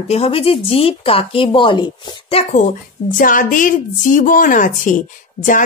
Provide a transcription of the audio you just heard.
হবে যে জীব কাকে বলে। দেখো, যাদের জীবন আছে,